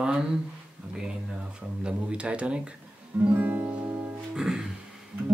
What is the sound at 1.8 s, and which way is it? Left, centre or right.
Speech, centre.